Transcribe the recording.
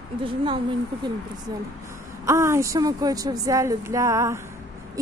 Да журнал мы не купили, мы просто взяли. А, еще мы кое-что взяли для.